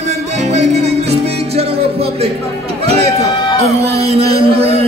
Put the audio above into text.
And they wake in English speak general public. Later. Wine and grind.